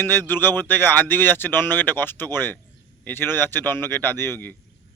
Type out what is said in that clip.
কিন্তু দুর্গাপুর থেকে আদিকে যাচ্ছে দণ্ড কেটে কষ্ট করে, এই ছেলেও যাচ্ছে দণ্ড কেটে আদিযোগী।